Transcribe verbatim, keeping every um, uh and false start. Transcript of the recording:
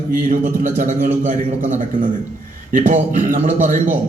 ഈ രൂപത്തിലുള്ള ചടങ്ങുകളും കാര്യങ്ങളൊക്കെ നടക്കുന്നത്. ഇപ്പോൾ നമ്മൾ പറയുമ്പോൾ.